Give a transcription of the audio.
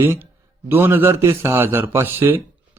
2000 ते 6500.